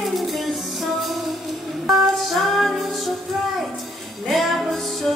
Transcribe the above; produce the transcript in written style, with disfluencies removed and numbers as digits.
A song, shining so bright, never so.